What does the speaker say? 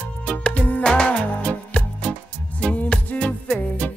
The night seems to fade.